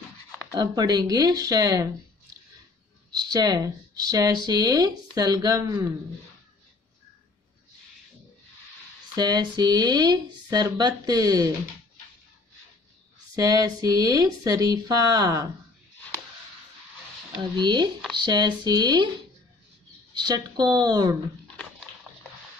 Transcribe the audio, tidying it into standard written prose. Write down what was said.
अब पढ़ेंगे श। श से सलगम, स से शरबत, स से शरीफा। अब ये श से षटकोण।